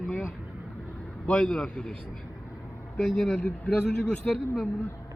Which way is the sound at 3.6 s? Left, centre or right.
Centre.